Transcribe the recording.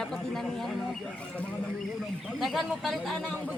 Dapat dinamihan mo. Daghan mo palit ana ang.